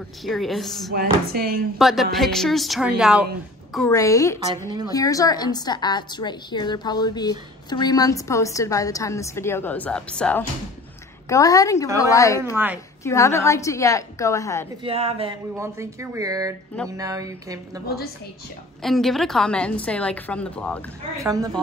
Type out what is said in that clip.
Curious. Sweating. But the pictures turned out great. I haven't even looked. Here's our Insta ads right here. They'll probably be 3 months posted by the time this video goes up. So go ahead and give it a like. If you haven't liked it yet, go ahead. If you haven't, we won't think you're weird. Nope. We know you came from the vlog. We'll just hate you. And give it a comment and say like from the vlog. From the vlog.